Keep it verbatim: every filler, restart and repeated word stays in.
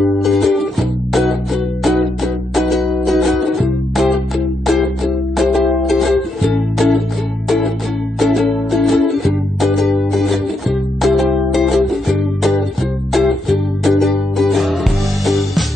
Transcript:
(no speech)